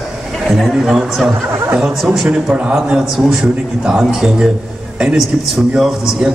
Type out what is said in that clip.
Ein Einranzer. Er hat so schöne Balladen, er hat so schöne Gitarrenklänge. Eines gibt es von mir auch, das er.